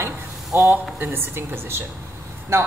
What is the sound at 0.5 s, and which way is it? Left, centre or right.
A woman's voice, right.